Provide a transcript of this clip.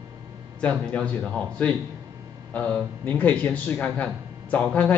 这样您了解了哈。所以，您可以先试看看，找看看。